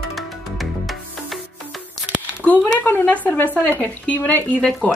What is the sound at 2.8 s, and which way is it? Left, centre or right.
Speech, left.